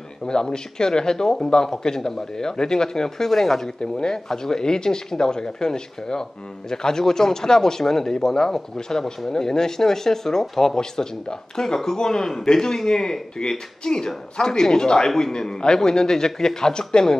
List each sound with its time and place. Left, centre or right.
0.2 s speech: left
3.8 s speech: left
15.0 s speech: centre
15.3 s speech: left